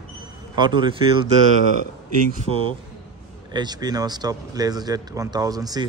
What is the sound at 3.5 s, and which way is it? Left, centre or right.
Speech, centre.